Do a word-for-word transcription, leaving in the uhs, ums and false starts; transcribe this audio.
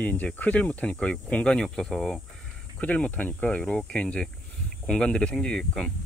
이제 크질 못하니까, 공간이 없어서 크질 못하니까 이렇게 이제 공간들이 생기게끔.